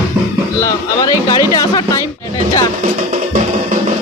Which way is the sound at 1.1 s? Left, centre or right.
Centre.